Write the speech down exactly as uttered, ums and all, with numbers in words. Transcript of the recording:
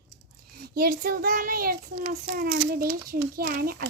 Yırtıldı ama yırtılması önemli değil çünkü yani.